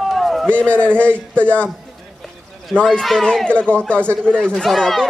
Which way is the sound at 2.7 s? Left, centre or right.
Centre.